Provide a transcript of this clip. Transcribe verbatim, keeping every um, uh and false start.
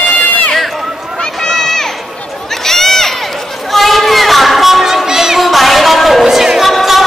화이트 남성 중등부 마이너스 오십삼 점.